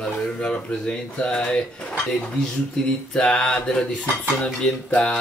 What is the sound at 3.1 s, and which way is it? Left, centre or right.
Speech, centre.